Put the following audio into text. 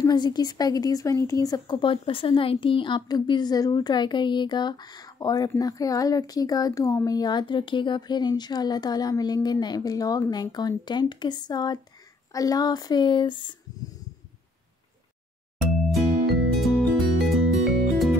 मज़े की स्पैगेटीज़ बनी थी, सबको बहुत पसंद आई थी। आप लोग भी ज़रूर ट्राई करिएगा और अपना ख़याल रखिएगा, दुआओं में याद रखिएगा। फिर इंशाअल्लाह ताला मिलेंगे नए व्लॉग नए कंटेंट के साथ। अल्लाह हाफिज़।